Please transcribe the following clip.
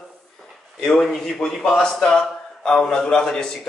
E ogni tipo di pasta ha una durata di essiccazione.